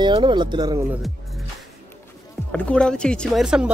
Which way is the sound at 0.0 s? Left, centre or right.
Centre.